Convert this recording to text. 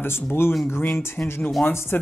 This blue and green tinge nuance to